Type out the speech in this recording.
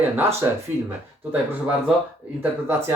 Nasze filmy. Tutaj proszę bardzo, interpretacja.